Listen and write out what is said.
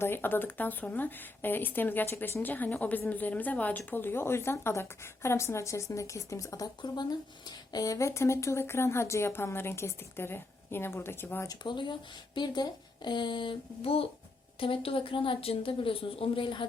Adadıktan sonra isteğimiz gerçekleşince hani o bizim üzerimize vacip oluyor. O yüzden adak. Harem sınırları içerisinde kestiğimiz adak kurbanı ve temettü ve kıran haccı yapanların kestikleri yine buradaki vacip oluyor. Bir de bu temettü ve kıran haccında biliyorsunuz umre ile hac